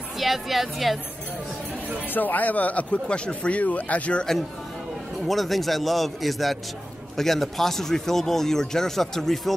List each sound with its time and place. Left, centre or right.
0.2 s a man's voice: centre
2.1 s speech: left
5.2 s a man's voice: centre